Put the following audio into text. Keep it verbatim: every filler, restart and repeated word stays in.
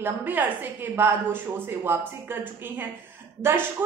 लंबे अरसे के बाद वो शो से वापसी कर चुकी हैं। दर्शकों।